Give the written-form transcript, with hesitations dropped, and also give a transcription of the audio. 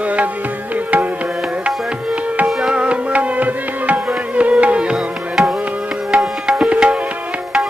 निठुर सखी श्याम मोरी बैया मरोरी।